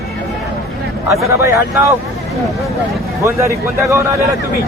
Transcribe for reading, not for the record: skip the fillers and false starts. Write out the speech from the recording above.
आसराबाई, आडनाव? गोंजारी. कोणत्या गावून आलेला तुम्ही?